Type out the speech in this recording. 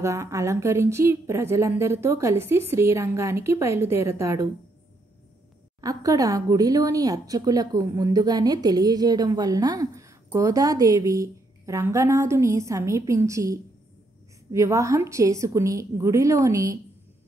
అలంకరించి ప్రజలందరితో కలిసి శ్రీరంగానికి బయలుదేరతాడు. అక్కడ గుడిలోని అర్చకులకు ముందుగానే తెలియజేయడం వలన గోదాదేవి రంగనాథుని సమీపించి వివాహం చేసుకుని గుడిలోని